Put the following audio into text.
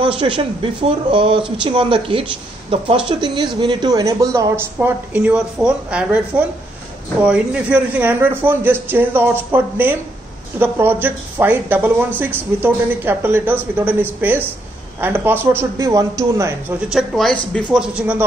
Demonstration before switching on the kit. The first thing is we need to enable the hotspot in your phone, Android phone. So if you are using Android phone, just change the hotspot name to the project 5116 without any capital letters, without any space, and the password should be 129. So you check twice before switching on the